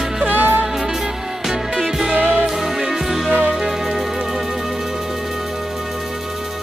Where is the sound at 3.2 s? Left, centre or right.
Right.